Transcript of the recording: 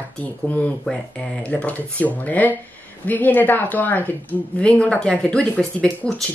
Comunque la protezione. Vi viene dato anche, vengono dati anche due di questi beccucci.